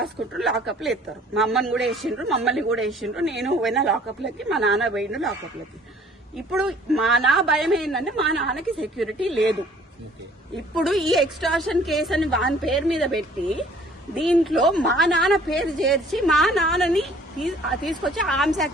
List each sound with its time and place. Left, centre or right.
0.0 s speech: centre
6.3 s speech: centre
10.8 s speech: centre